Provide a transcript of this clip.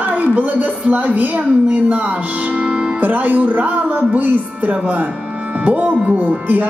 Край благословенный наш, край Урала быстрого, Богу и